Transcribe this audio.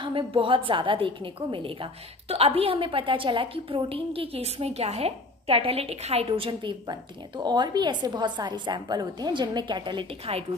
हमें बहुत ज़्यादा देखने को मिलेगा। तो अभी हमें पता चला कि प्रोटीन के केस में क्या है, catalytic hydrogen wave बनती हैं। तो और भी ऐसे बहुत सारे सैंपल होते हैं जिनमें कैटालिटिक हाइड्रोजन।